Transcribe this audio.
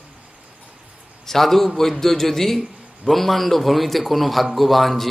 সাধু বৈদ্য যদি ব্রহ্মাণ্ড ভ্রমিতে কোনো ভাগ্যবান।